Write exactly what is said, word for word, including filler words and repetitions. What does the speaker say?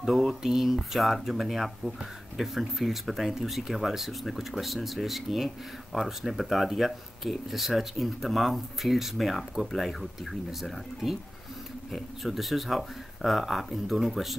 दो, तीन, चार जो मैंने आपको डिफरेंट फील्ड्स बताई थी, उसी के हवाले से उसने कुछ क्वेश्चंस रेज किए और उसने बता दिया कि रिसर्च इन तमाम फील्ड्स में आपको अप्लाई होती हुई नज़र आती है। So this is how आप इन दोनों क्वेश्चन।